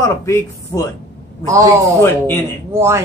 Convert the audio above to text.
About a Bigfoot with Bigfoot in it? Why?